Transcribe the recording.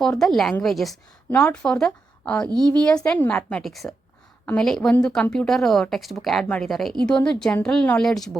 For the languages, not for the EVS and mathematics. ಆಮೇಲೆ ಒಂದು computer text book add ಮಾಡಿದ್ದಾರೆ. ಇದೊಂದು general knowledge book.